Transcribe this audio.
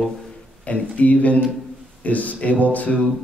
and even is able to